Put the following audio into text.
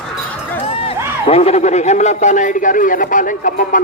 వెంకటగిరి హేమలతా నాయుడు గారు, ఎర్రబాలెం, ఖమ్మం.